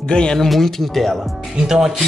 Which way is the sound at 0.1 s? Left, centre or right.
Centre.